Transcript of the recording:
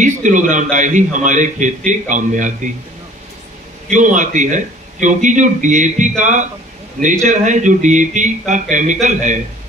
20 kilogram die ही हमारे खेत के काम में आती है। क्यों आती है? क्योंकि जो डीएपी का नेचर है, जो डीएपी का केमिकल है,